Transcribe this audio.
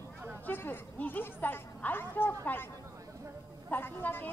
祝20歳愛鳥会先駆け。